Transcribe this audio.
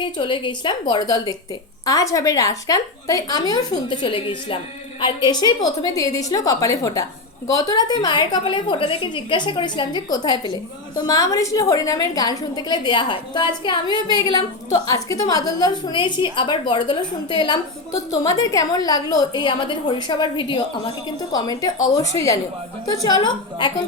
চলে গেছিলাম বড়দল দেখতে। আজ হবে রাসগান, তাই আমিও শুনতে চলে গিয়েছিলাম। আর এসেই প্রথমে দিয়ে দিয়েছিল কপালে ফোঁটা। গত রাতে মায়ের কপালে ফোঁটা দেখে জিজ্ঞাসা করেছিলাম যে কোথায় পেলে, তো মা বলেছিল হরিনামের গান শুনতে গেলে দেয়া হয়। তো আজকে আমিও পেয়ে গেলাম। তো আজকে তো মাদল দল শুনেছি, আবার বড়দলও শুনতে এলাম। তো তোমাদের কেমন লাগলো এই আমাদের হরিসভার ভিডিও আমাকে কিন্তু কমেন্টে অবশ্যই জানিও। তো চলো এখন।